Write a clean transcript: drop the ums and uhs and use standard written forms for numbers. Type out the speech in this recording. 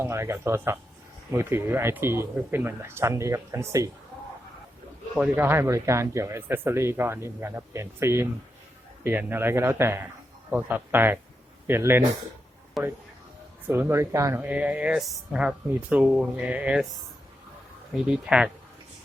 อะไรกับโทรศัพท์มือถือไอทีก็ขึ้นมาชั้นนี้ครับชั้น 4พวกที่เขาให้บริการเกี่ยวกับ accessory ก็อันนี้เหมือนกันนะเปลี่ยนฟิล์ม เปลี่ยนอะไรก็แล้วแต่โทรศัพท์แตก เปลี่ยนเลนส์ ศูนย์บริการของ AIS นะครับ มี True มี AIS มี dtac.